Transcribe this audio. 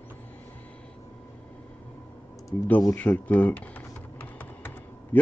Double check that.